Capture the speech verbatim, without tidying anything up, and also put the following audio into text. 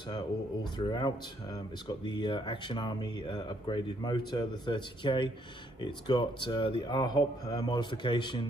Uh, all, all throughout. Um, it's got the uh, Action Army uh, upgraded motor, the thirty K. It's got uh, the R HOP uh, modification.